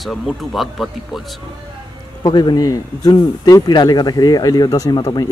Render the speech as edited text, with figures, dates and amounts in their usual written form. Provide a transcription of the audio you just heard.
मुटु भतभती पोल्छ। पक्कै पनि जुन त्यही पीडाले गर्दाखेरि अहिले यो दशैंमा तपाईँ।